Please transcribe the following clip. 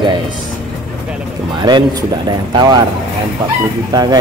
Guys. Kemarin sudah ada yang tawar 40 juta guys.